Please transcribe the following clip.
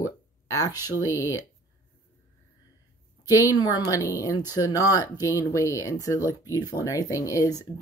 Actually gain more money and to not gain weight and to look beautiful and everything is